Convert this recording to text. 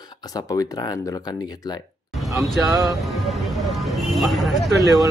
असा पवित्रा आंदोलकांनी घेतलाय. आमच्या महाराष्ट्र लेवल.